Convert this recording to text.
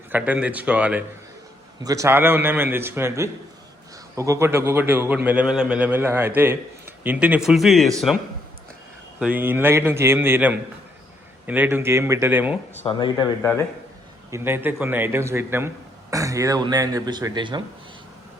Curtain తెచ్చుకోవాలి. ఇంకా చాలా ఉన్నాయి మేము తెచ్చుకునేవి. ఒక్కొక్కటి ఒక్కొక్కటి ఒక్కొక్కటి మెల్లమెల్ల మెల్లమెల్ల అయితే ఇంటిని ఫుల్ఫిల్ చేస్తున్నాం. సో ఇంట్లో గిట్ట ఇంకేం తీయలేం, ఇంట్లో గిట్ట ఇంకేం పెట్టలేము. సో అందులో గిట్ట పెట్టాలి. ఇంట్లో అయితే కొన్ని ఐటమ్స్ పెట్టినాం, ఏదో ఉన్నాయని చెప్పేసి పెట్టేసినాం.